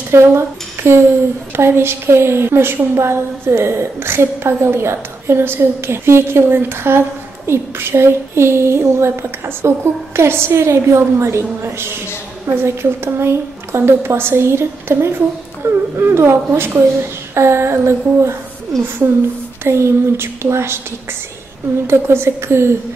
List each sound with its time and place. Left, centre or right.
0.1 s speech: right
0.8 s a sound: right
1.6 s a woman's voice: right
18.7 s a woman's voice: centre
19.6 s a woman's voice: right
21.8 s a woman's voice: right